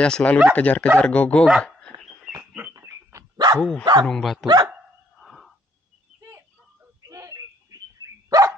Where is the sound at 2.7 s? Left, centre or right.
Right.